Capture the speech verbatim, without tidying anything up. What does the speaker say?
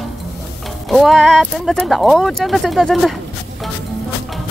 우와, 짠다, 짠다. 어우, 짠다, 짠다, 짠다.